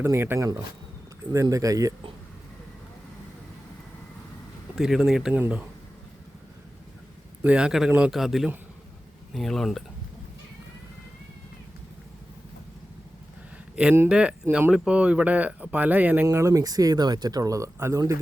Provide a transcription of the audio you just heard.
നീട്ടം കണ്ടോ? ഇതെന്റെ കയ്യ്. തിരിയുടെ നീട്ടം കണ്ടോ? ഇത് ആ കിടക്കണമൊക്കെ അതിലും നീളമുണ്ട്. നമ്മളിപ്പോൾ ഇവിടെ പല ഇനങ്ങൾ മിക്സ് ചെയ്ത് വെച്ചിട്ടുള്ളത്. അതുകൊണ്ട്.